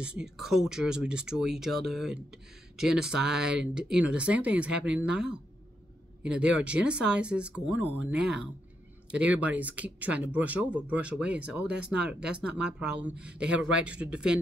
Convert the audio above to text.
Cultures, we destroy each other, and genocide, and, you know, the same thing is happening now. You know, there are genocides going on now that everybody's keep trying to brush away and say, oh, that's not my problem. They have a right to defend.